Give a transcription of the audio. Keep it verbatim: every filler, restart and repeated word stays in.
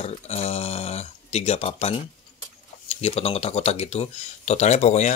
uh, tiga papan, dipotong kotak-kotak gitu. Totalnya pokoknya.